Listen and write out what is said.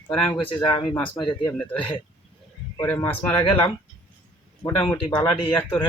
পরে আমি কইছি যা আমি মাছ মারিয়ে দিই এমনি তোরে। পরে মাছ মারা গেলাম, মোটামুটি বালাডি এক তোর।